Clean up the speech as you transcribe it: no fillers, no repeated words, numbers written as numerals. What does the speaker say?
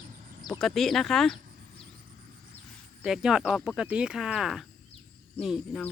ปกตินะคะ แตกยอดออกปกติค่ะ นี่พี่น้อง